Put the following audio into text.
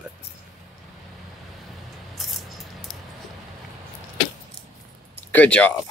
Good job.